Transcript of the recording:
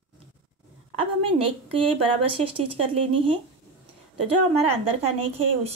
अब हमें नेक के बराबर से स्टिच कर लेनी है। तो जो हमारा अंदर का नेक है उसी।